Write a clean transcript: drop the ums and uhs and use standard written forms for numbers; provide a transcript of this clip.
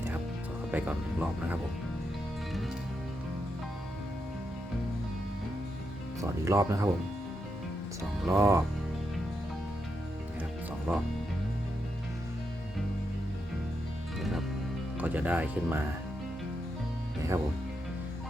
นะครับสอดเข้าไปก่อนหนึ่งรอบนะครับผม สอดอีกรอบนะครับผม สองรอบ นะครับสองรอบ นะครับก็จะได้ขึ้นมานะครับผม